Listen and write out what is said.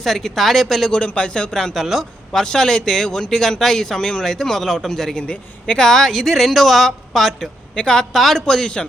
సరికి తాడేపల్లిగూడెం పరిసర ప్రాంతాల్లో వర్షాలు అయితే 1 గంట ఈ సమయంలో అయితే మొదలవటం జరిగింది. ఇక ఇది రెండవ పార్ట్. ఇక థర్డ్ పొజిషన్.